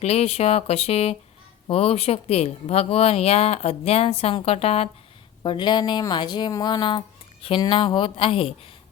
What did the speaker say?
क्लेश कसे होऊ शकतील? भगवन, या अज्ञान संकटात पडल्याने माझे मन खिन्न होत आहे.